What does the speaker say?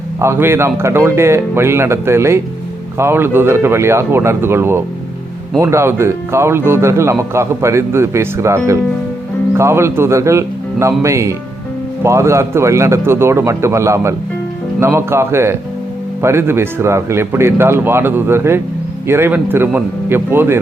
ஆகவே நாம் கடவுளுடைய வழிநடத்தலை காவல் தூதர்கள் வழியாக உணர்ந்து கொள்வோம். மூன்றாவது, காவல் தூதர்கள் நமக்காக பரிந்து பேசுகிறார்கள். காவல் தூதர்கள் நம்மை பாதுகாத்து வழிநடத்துவதோடு மட்டுமல்லாமல் நமக்காக பரிந்து பேசுகிறார்கள். எப்படி என்றால், வானதூதர்கள் இறைவன் திருமுன் எப்போது